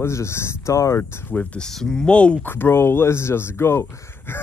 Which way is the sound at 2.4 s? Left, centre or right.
Left.